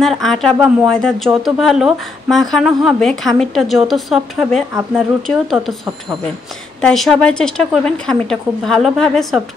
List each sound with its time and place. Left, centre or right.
0.0 s speech: centre